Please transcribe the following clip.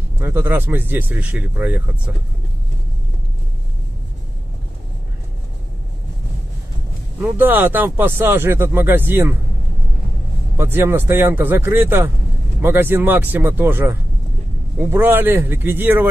На этот раз мы здесь решили проехаться. Ну да, там в пассаже этот магазин. Подземная стоянка закрыта. Магазин Максима тоже убрали, ликвидировали.